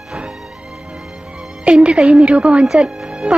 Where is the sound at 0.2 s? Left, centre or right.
Centre.